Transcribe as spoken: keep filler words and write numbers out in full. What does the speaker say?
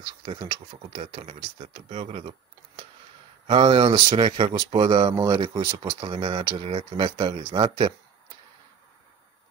Tehničkog fakulteta Univerziteta u Beogradu. Ali onda su neka gospoda moleri koji su postali menadžeri rekli, me šta vi znate.